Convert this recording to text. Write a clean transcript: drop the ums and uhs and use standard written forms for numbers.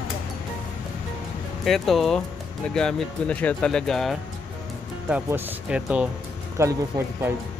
Ito, nagamit ko na siya talaga. Tapos, ito, caliber 45.